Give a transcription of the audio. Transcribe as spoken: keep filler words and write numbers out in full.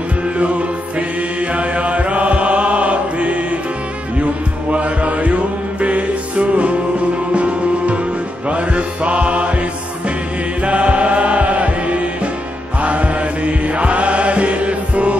تملك فيا يا ربي، يوم ورا يوم بتسود. برفع اسم إلهي عالي عالي الفوق.